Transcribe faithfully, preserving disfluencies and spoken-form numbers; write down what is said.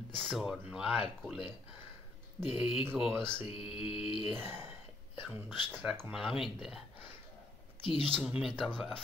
Sonno, alcol, dei cose, ero un stracco malamente. Chi si mette a.